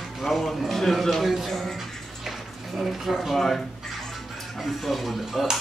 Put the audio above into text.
I want some chips up. Sorry. I be fucking with the up.